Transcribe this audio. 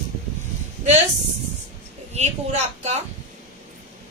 This, ये पूरा आपका।